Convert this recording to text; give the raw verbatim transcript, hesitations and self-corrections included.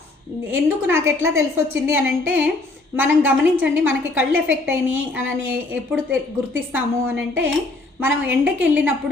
ఎందుకు నాకు ఎట్లా తెలిసొచ్చింది అని అంటే, మనం గమనించండి, మనకి కళ్ళు ఎఫెక్ట్ అయినాయి అని ఎప్పుడు గుర్తిస్తాము అని అంటే, మనం ఎండకి వెళ్ళినప్పుడు.